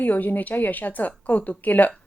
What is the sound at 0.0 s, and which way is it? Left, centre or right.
A woman's voice, left.